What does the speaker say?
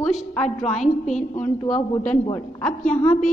Push a drawing pin onto a wooden board. अब यहाँ पे।